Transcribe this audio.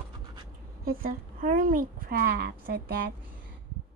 It's a hermit crab, said Dad.